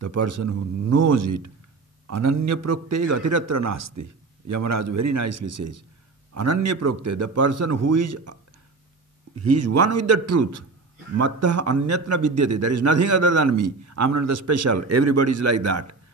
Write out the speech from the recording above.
The person who knows it, ananya prokte gatiratra nasti. Yamaraj very nicely says, ananya prokte, the person who is, he is one with the truth. Mattah anyatra vidyate, there is nothing other than me. I am not the special, everybody is like that.